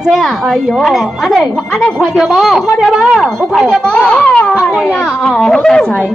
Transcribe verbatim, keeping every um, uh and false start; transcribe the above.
这啊，哎呦，按呢按呢看到无？有看到无？有看到无？哎呀，哦，好佳哉。